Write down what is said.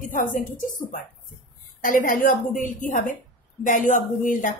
Thousand হচ্ছে super profit. তাহলে value of goodwill কি হবে? Value of goodwill দেখো।